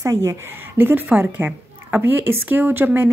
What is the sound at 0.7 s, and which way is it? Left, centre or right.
Speech, right.